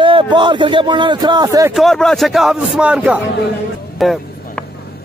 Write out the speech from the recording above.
Ball करके boundary cross, एक और बड़ा छक्का हाफिज उस्मान का।